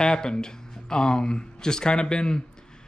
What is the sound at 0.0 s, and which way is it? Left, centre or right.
Speech, left.